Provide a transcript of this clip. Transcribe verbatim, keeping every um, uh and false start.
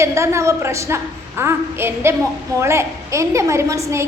എന്താന്നാവോ പ്രശ്നം? ആ, എന്റെ മോളെ എന്റെ മരുമോൻ സ്നേഹിക്കുന്ന.